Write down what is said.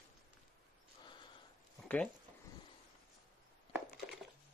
Ok.